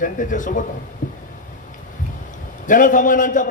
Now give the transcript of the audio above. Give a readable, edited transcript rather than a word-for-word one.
जनतेच्या सोबत आहोत. जनसामान्यांच्या.